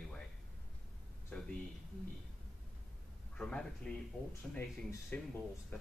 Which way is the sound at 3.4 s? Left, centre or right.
Centre.